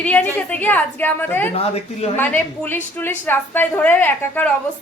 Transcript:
বিরিয়ানি খেতে গিয়ে আজকে আমাদের না দেখতে মানে পুলিশ টুলিশ রাস্তায় ধরে একাকার অবস্থা।